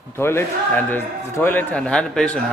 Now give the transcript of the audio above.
Toilet and the toilet and hand basin.